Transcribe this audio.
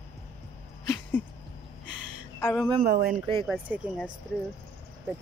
I remember when Greg was taking us through the